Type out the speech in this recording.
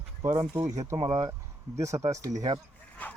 परंतु हे तुम्हाला दिसत असतील ह्या.